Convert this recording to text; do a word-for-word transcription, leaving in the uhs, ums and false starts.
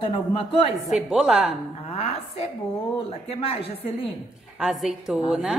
Alguma coisa? Cebola. Ah, cebola. O que mais, Jaceline? Azeitona.